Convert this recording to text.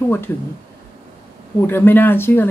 ทั่วถึง พูดแล้วไม่น่าเชื่อ